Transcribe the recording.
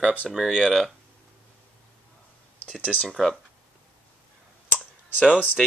Krups and Marietta to ThyssenKrupp. So stay